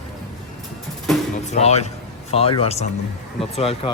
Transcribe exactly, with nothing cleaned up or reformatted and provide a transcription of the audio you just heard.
Natural. Faul. Faul var sandım. Natural.